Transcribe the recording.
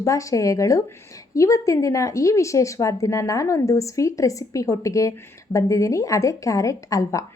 ಶುಭಾಶಯಗಳು. ಇವತ್ತಿನ ದಿನ ಈ ವಿಶೇಷವಾದ ದಿನ ನಾನೊಂದು ಸ್ವೀಟ್ ರೆಸಿಪಿ ಒಟ್ಟಿಗೆ ಬಂದಿದ್ದೀನಿ, ಅದೇ ಕ್ಯಾರೆಟ್ ಹಲ್ವಾ.